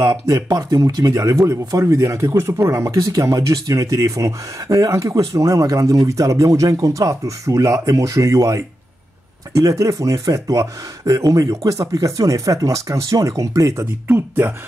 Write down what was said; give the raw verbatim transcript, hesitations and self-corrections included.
Eh, parte multimediale, volevo farvi vedere anche questo programma che si chiama Gestione Telefono. Eh, anche questo non è una grande novità, l'abbiamo già incontrato sulla Emotion U I. Il telefono effettua, eh, o meglio, questa applicazione effettua una scansione completa di tutta